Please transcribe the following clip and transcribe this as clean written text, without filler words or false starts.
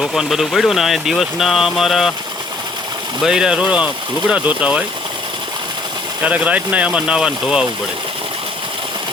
ધોકવાન બધું પડ્યું ને અહીંયા દિવસના અમારા બૈરા લુગડા ધોતા હોય, ક્યારેક રાતના આમાં નાવાને ધોવાવું પડે.